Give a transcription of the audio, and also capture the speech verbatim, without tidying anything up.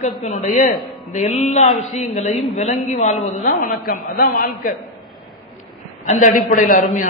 வணக்கத்தினுடைய இந்த எல்லா விஷயங்களையும் விளங்கி வாழ்வதுதான் வணக்கம், அதான் வாழ்க்கை. அந்த அடிப்படையில் அருமையான.